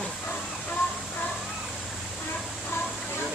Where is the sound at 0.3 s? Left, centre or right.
Left.